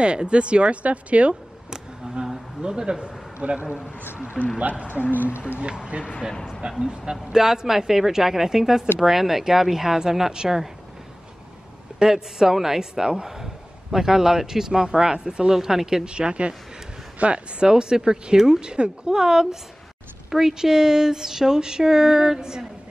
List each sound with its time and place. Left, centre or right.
0.0 s speech: right
2.6 s speech: right
3.4 s a man's voice: right
3.7 s speech: right
6.8 s speech: right
12.0 s speech: centre
15.5 s speech: centre
16.1 s speech: right
17.6 s speech: right